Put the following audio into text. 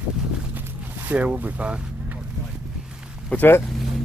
Yeah, we'll be fine. What's that?